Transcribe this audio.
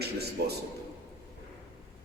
Sposób.